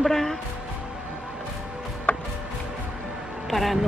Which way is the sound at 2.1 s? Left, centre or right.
Left.